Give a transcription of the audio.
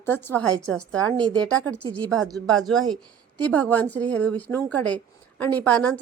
वाहायचं असतं आणि देठाकडची जी बाजू आहे ती भगवान श्री हरी विष्णूंकडे आणि पानांचं.